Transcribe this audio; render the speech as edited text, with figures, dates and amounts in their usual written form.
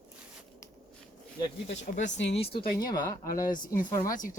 Jak widać, obecnie nic tutaj nie ma, ale z informacji,